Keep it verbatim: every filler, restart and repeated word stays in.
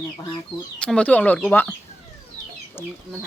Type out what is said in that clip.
อยากไปหาคุด มันบ่ท่วงโหลดกูบ่ มัน